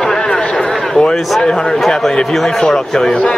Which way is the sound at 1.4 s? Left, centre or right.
Centre.